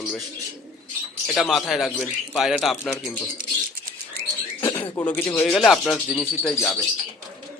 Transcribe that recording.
বলবে, এটা মাথায় রাখবেন। পায়রাটা আপনার, কিন্তু কোনো কিছু হয়ে গেলে আপনার জিনিসটাই যাবে।